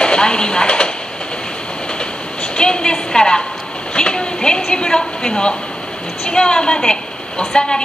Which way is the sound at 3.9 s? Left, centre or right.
Left.